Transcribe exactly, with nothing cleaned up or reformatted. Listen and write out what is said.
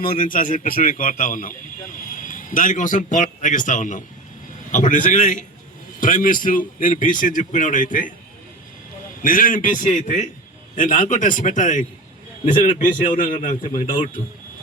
ఆమోదించాల్సిన చెప్పేసి మేము కోరుతా ఉన్నాం. దానికోసం పోరాటం సాగిస్తూ ఉన్నాం. అప్పుడు నిజంగానే ప్రైమ్ మినిస్టర్ నేను బీసీ అని చెప్పుకునేవాడు అయితే, నిజమైన బీసీ అయితే నేను నార్కో టెస్ట్ పెట్టాలి ఆయనకి. నిజంగా బీసీ అవునా నాకు డౌట్.